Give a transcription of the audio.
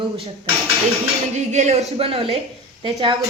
बघू शकता. ही म्हणजे गेल्या वर्षी बनवले, त्याच्या अगोदर.